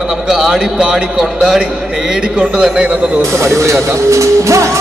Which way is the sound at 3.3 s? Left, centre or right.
Right.